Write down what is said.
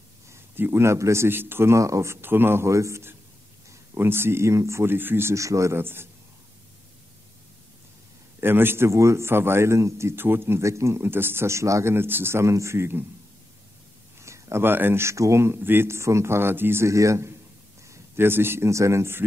die unablässig Trümmer auf Trümmer häuft und sie ihm vor die Füße schleudert. Er möchte wohl verweilen, die Toten wecken und das Zerschlagene zusammenfügen. Aber ein Sturm weht vom Paradiese her, der sich in seinen Flügeln